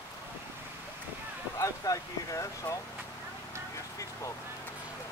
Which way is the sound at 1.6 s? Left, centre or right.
Left.